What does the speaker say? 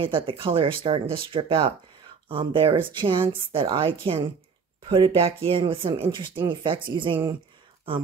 That the color is starting to strip out. There is chance that I can put it back in with some interesting effects using